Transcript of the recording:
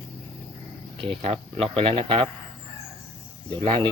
โอเคครับล็อกไปแล้วนะครับ เดี๋ยวล่างนี้